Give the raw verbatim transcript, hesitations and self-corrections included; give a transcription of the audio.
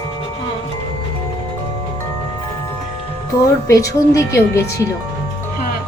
হ্যাঁ। তোর পেছন দিকেও গেছিল? হ্যাঁ।